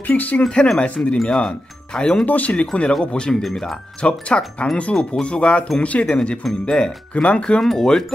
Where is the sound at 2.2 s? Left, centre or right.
Left; by 3.7 s centre.